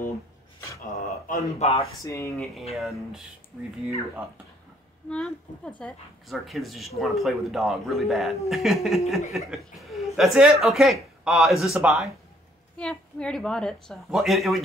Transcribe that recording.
Unboxing and review up? No, I think that's it. Because our kids just want to play with the dog really bad. That's it? Okay. Is this a buy? Yeah, we already bought it, so. Well,